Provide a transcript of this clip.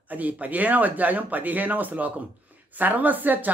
అది 15వ అధ్యాయం 15వ శ్లోకం. సర్వస్య.